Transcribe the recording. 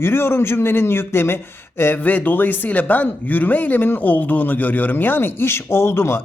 Yürüyorum cümlenin yüklemi ve dolayısıyla ben yürüme eyleminin olduğunu görüyorum. Yani iş oldu mu?